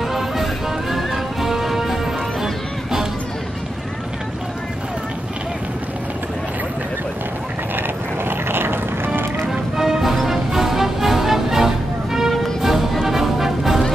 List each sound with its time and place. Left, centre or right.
0.1 s music: centre
8.3 s music: right
9.5 s music: centre